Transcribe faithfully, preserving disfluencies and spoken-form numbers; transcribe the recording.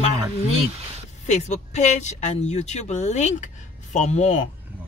Martinique Facebook page and YouTube link for more.